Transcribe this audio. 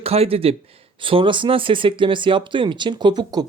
Kaydedip sonrasından ses eklemesi yaptığım için kopuk kopuk.